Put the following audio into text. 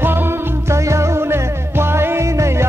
ၽွမ်ႉၸႂ်ယဝ်ႉၼႄႇ ဝၢႆးၼႆႉယႃႇ